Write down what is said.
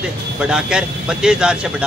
बढ़ाकर 32,000 से बढ़ा।